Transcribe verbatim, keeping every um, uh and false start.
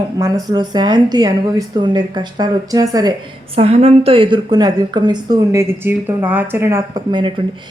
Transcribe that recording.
మనసులో శాంతి అనుభవిస్తూ ఉండేది. కష్టాలు వచ్చినా సరే సహనంతో ఎదుర్కొని అధిగమిస్తూ ఉండేది. జీవితంలో ఆచరణాత్మకమైనటువంటి.